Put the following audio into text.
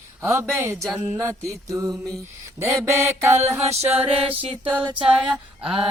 হবে জান্নাতি তুমি, দেবে কাল হাসরে শীতল ছায়া।